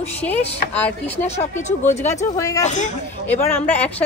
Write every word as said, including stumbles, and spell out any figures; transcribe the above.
শেষ, আর কৃষ্ণার সবকিছু গোছগাছও হয়ে গেছে। এবার আমরা একসাথে।